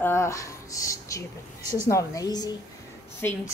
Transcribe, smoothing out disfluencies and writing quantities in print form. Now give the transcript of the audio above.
Stupid. This is not an easy thing.